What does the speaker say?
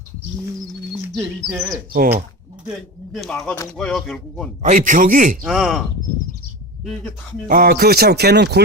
이게 막아준 거예요, 결국은. 아, 이 벽이? 어. 이게 타면서. 아, 그 참, 걔는 골.